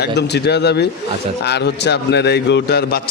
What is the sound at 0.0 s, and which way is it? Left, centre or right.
A man's voice, left.